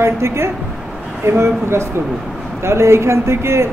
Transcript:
Point থেকে এভাবে focus করব। তাহলে এইখান থেকে।